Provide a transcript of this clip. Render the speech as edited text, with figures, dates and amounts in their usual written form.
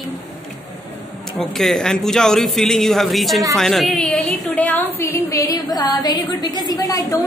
Okay, and Pooja, how are you feeling you have reached in final? Actually, really today I am feeling very, very good because even I don't.